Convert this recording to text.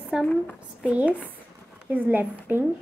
Some space is lefting.